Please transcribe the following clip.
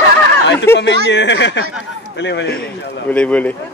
Ah, itu komen je. Boleh, boleh, boleh, insyaAllah. Boleh, boleh.